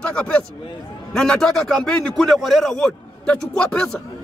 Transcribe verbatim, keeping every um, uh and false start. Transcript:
Nataka pesa na nataka kampeni kule kwa Rera Ward, tachukua pesa.